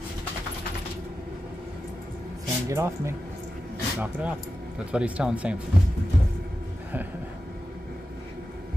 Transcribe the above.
Sam, get off me. Knock it off. That's what he's telling Samson.